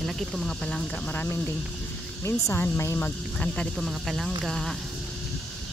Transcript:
Laki ito mga palangga. Maraming ding minsan may magkanta dito mga palangga.